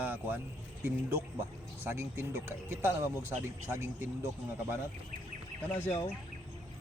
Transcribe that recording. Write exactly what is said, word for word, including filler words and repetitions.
Kuan, tindok ba? Saging tindok. Kita na ba mo saging saging tindok, mga kabanat? Kana siya oh.